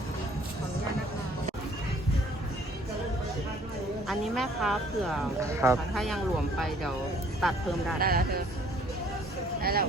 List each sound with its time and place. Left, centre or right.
4.1 s speech: centre
5.4 s speech: centre
5.9 s speech: centre
7.9 s speech: right
9.6 s vehicle: right